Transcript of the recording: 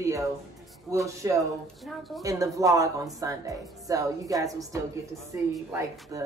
Video will show in the vlog on Sunday. So you guys will still get to see like the